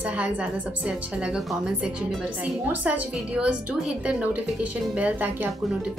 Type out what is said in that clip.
सा हैक ज़्यादा सबसे अच्छा लगा कमेंट सेक्शन में बताइए। More such videos do hit the notification bell ताकि आपको नोटिफिकेशन।